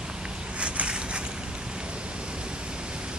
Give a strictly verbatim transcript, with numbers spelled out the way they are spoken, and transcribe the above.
(no speech)